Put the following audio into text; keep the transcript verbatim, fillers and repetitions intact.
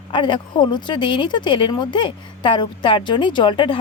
আর দেখো হলুদটা দিইনি তো তেলের মধ্যে, তার তার জন্যই জলটা।